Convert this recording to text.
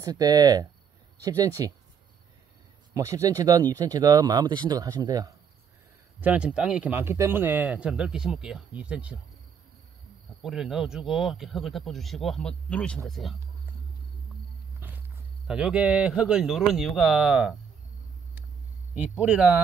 했을 때 10cm, 뭐 10cm든 20cm든 마음에 드신 대로 하시면 돼요. 저는 지금 땅이 이렇게 많기 때문에 저는 넓게 심을게요. 20cm로. 뿌리를 넣어주고 이렇게 흙을 덮어주시고 한번 누르시면 되세요. 자, 요게 흙을 누른 이유가 이 뿌리랑